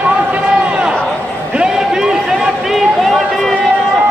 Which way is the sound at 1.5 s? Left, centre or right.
Centre.